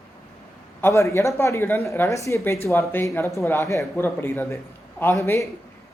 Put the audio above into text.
அவர் எடப்பாடியுடன் ரகசிய பேச்சுவார்த்தை நடத்துவதாக கூறப்படுகிறது. ஆகவே.